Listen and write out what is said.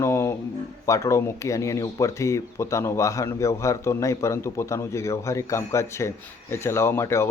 પાટડો મૂકી અને એની ઉપરથી પોતાનો વાહન વ્યવહાર તો નહીં, પરંતુ પોતાનું જે વ્યવહારિક કામકાજ છે એ ચલાવવા માટે.